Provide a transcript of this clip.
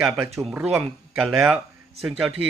การประชุมร่วมกันแล้ว ซึ่งเจ้าที่